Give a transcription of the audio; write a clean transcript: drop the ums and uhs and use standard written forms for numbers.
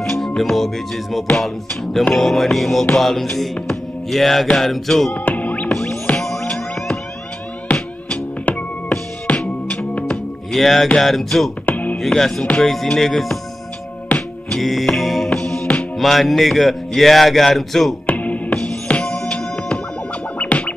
The more bitches, more problems. The more money, more problems. Yeah, I got them too. Yeah, I got them too. You got some crazy niggas. Yeah. My nigga, yeah, I got them too.